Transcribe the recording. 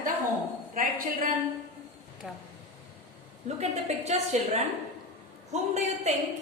The home, right children? Look at the pictures, children. Whom do you think